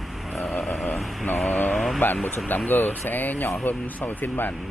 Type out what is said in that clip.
Nó bản 1.8G sẽ nhỏ hơn so với phiên bản.